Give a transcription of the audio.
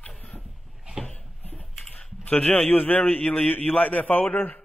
So Jim, you was very, you like that folder?